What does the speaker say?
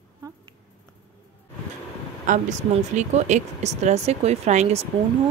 अब इस मूंगफली को एक इस तरह से कोई फ्राइंग स्पून हो।